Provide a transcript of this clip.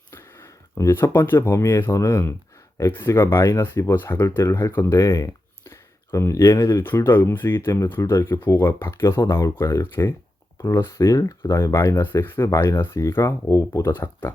그럼 이제 첫 번째 범위에서는 x가 마이너스 2보다 작을 때를 할 건데, 그럼 얘네들이 둘 다 음수이기 때문에 둘 다 이렇게 부호가 바뀌어서 나올 거야. 이렇게 플러스 1, 그 다음에 마이너스 x, 마이너스 2가 5보다 작다.